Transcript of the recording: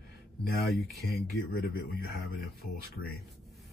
Now you can't get rid of it when you have it in full screen.